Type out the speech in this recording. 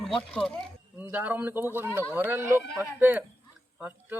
বট কর। আর অমনি কবু করিস না, ঘরের লোক ফার্স্টে ফার্স্টে।